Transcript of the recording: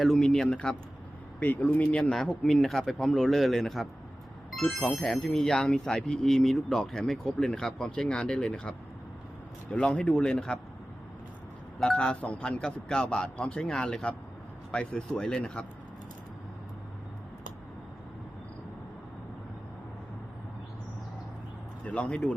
อลูมิเนียมนะครับ ปีกอลูมิเนียมหนา 6 มิลนะครับ ไปพร้อม roller เลยนะครับ ชุดของแถมจะมียางมีสาย PE มีลูกดอกแถมให้ครบเลยนะครับ พร้อมใช้งานได้เลยนะครับ เดี๋ยวลองให้ดูเลยนะครับ ราคา 2,099 บาท พร้อมใช้งานเลยครับ ไปสวยๆเลยนะครับ เดี๋ยวลองให้ดู